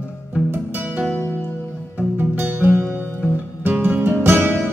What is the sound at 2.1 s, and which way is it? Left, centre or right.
Music, right.